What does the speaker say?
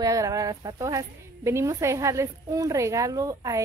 Voy a grabar a las patojas. Venimos a dejarles un regalo a